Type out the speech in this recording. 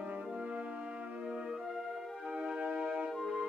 (no speech)